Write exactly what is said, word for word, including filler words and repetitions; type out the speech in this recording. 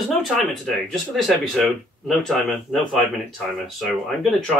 There's no timer today, just for this episode, no timer, no five minute timer. So I'm gonna try.